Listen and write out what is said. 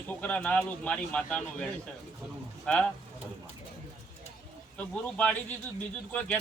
છોકરા ના આલું તો મારી માતાનું વેણ છે. હા, તો પૂરું પાડી દીધું, બીજું તો કોઈ.